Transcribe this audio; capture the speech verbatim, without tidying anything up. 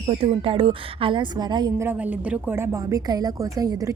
పోతూ ఉంటాడు. అలా స్వర, ఇంద్ర వాళ్ళిద్దరూ కూడా బాబీ, కైలా కోసం ఎదురు.